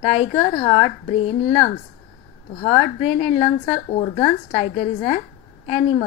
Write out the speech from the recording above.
Tiger, heart, brain, lungs. तो heart, brain and lungs are organs, tiger is an animal.